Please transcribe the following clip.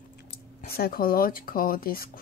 Psychological.